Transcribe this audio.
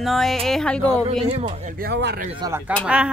No, es algo bien. Nosotros dijimos, el viejo va a revisar la cámara.